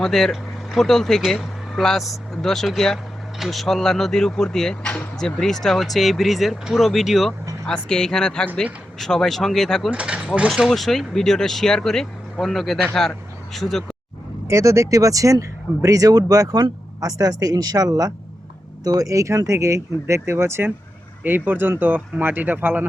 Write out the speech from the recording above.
আমাদের পটল থেকে প্লাস দশকিয়া টু সল্লা নদীর উপর দিয়ে যে ব্রিজটা হচ্ছে, এই ব্রিজের পুরো ভিডিও আজকে এইখানে থাকবে। সবাই সঙ্গেই থাকুন, অবশ্যই অবশ্যই ভিডিওটা শেয়ার করে অন্যকে দেখার সুযোগ। এ তো দেখতে পাচ্ছেন ব্রিজে উঠবো এখন আস্তে আস্তে ইনশাল্লাহ। তো এইখান থেকেই দেখতে পাচ্ছেন এই পর্যন্ত মাটিটা ফালানো।